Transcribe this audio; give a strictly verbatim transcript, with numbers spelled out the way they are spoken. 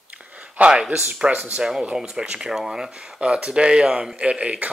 Hi, this is Preston Sandlin with Home Inspection Carolina. Uh, today I'm at a